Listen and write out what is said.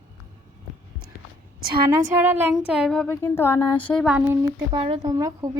ছানা ছাড়া ল্যাংচা এভাবে কিন্তু অনায়াসেই বানিয়ে নিতে পারো তোমরা, খুবই।